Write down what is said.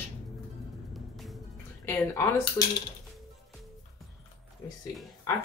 And honestly, let me see.